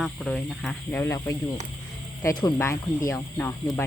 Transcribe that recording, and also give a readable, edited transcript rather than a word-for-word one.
ากเลยนะคะ แล้วเราก็อยู่ ใต้ถุนบ้านคนเดียวเนาะอยู่บ้าน